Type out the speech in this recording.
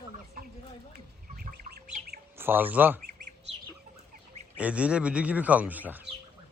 Fazla. Ediyle büdü gibi kalmışlar.